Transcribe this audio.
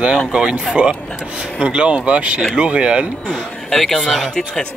Encore une fois. Donc là, on va chez L'Oréal. Avec un invité très